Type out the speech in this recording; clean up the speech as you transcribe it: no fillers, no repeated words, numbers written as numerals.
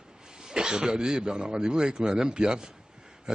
Et on a dit, eh ben, on a rendez-vous avec Madame Piaf.